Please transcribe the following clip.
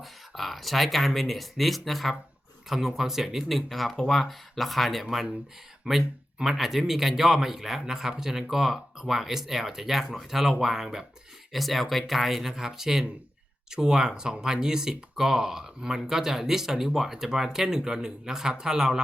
ใช้การ manage risk นะครับคำนวณความเสี่ยงนิดนึงนะครับ เพราะว่าราคาเนี่ยมันอาจจะไม่มีการย่อมาอีกแล้วนะครับ เพราะฉะนั้นก็วาง SL อาจจะยากหน่อย ถ้าเราวางแบบ SL ไกลๆนะครับ เช่นช่วง 2020 ก็มันก็จะ risk reward อาจจะประมาณแค่1ต่อ1นะครับ ถ้าเรา